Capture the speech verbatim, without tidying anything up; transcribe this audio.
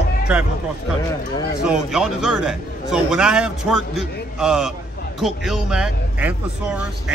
Traveling across the country. Yeah, yeah, yeah. so y'all deserve that. So when I have Twerk uh, cook Ilmac and Thesaurus.